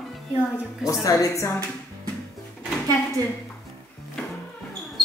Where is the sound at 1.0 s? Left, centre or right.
Left.